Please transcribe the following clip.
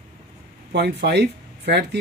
0.5 fat थी।